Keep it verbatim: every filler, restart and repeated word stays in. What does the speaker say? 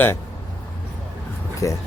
Okay.